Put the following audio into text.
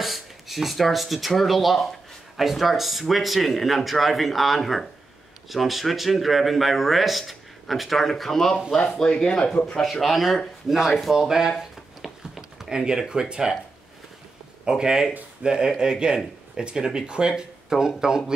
She starts to turtle up. I start switching and I'm driving on her. So I'm switching, grabbing my wrist. I'm starting to come up, left leg in. I put pressure on her. Now I fall back and get a quick tap. Okay, again, it's gonna be quick. Don't